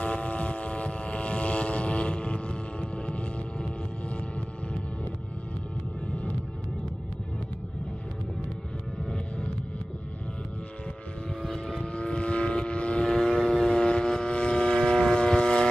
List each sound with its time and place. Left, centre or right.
0.0 s vehicle: left
11.4 s vehicle: centre
11.9 s vehicle: left